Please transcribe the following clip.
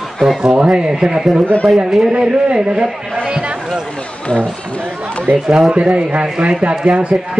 ก็ขอให้สนับสนุนกันไปอย่างนี้เรื่อยๆนะครับ เด็กเราจะได้ห่างไกลจากยาเสพ